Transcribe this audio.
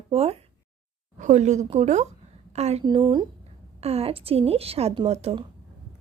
পর হলুদ গুঁড়ো আর নুন আর চিনি স্বাদ মতো।